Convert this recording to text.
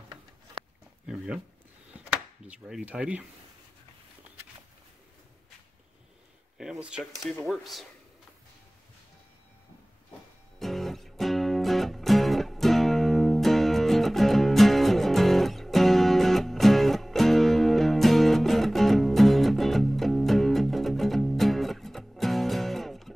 There we go. Just righty-tighty. And let's check to see if it works.